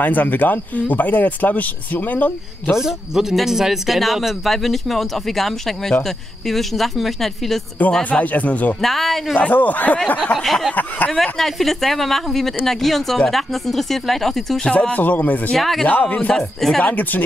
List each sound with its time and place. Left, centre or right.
0.0 s speech: left
2.7 s speech: centre
8.0 s speech: left
8.8 s speech: centre
9.3 s speech: left
10.3 s speech: centre
14.7 s speech: left
15.0 s speech: left
15.5 s speech: centre
15.9 s speech: left
16.3 s speech: centre
16.8 s speech: left